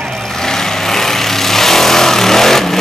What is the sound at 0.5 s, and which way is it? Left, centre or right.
Vehicle, centre.